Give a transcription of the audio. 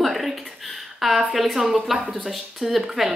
Mörkt. För jag har liksom gått och lagt mig typ så här 10 på kvällen.